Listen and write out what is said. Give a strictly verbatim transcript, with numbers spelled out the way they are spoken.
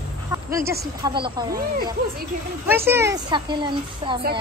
We'll just have a look around. Yeah, of course. If you have any Where's your succulents? Um,